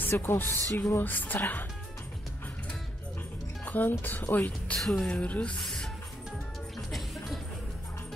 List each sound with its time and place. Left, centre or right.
0.1 s speech: left
3.6 s music: left
4.0 s speech: left
4.7 s speech: centre
5.6 s music: centre